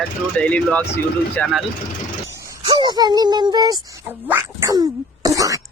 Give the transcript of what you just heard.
Back to Daily Vlogs YouTube channel. Hello family members, and welcome back.